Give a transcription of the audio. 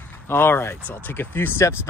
All right, so I'll take a few steps